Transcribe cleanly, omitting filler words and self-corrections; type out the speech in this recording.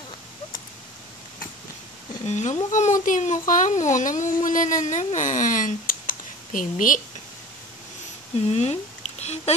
Huwag mo kamutin yung mukha mo. Namumula na naman. Baby? Hmm?